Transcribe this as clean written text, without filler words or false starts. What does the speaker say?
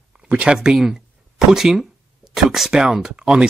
which have been put in to expound on these